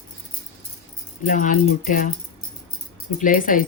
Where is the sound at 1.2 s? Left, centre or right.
Left.